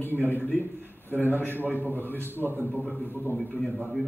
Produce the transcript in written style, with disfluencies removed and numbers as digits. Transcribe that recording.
Rydly, které narušovaly povrch listu a ten povrch byl potom vyplněn barvivem.